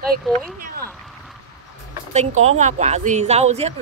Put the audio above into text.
Cây cối nha. Tinh có hoa quả gì rau giết.